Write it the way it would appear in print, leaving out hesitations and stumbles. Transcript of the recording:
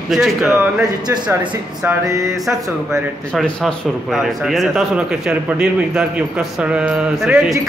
د چیکن؟ نه جی، چسټ 750 روپۍ ریټ دی. 750 روپۍ ریټ، یعنی تاسو نه که چېرې په ډیر مقدار کې یو کس سړی ریټ جی.